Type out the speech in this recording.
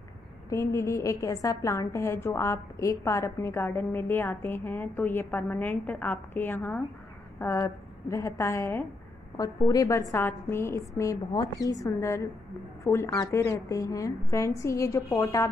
Rain lily एक ऐसा plant है जो आप एक बार अपने गार्डन में ले आते हैं तो ये परमानेंट आपके यहाँ रहता है और पूरे बरसात में इसमें बहुत ही सुंदर फूल आते रहते हैं। फ्रेंड्स, ये जो पॉट आप